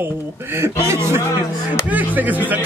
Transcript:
These niggas is a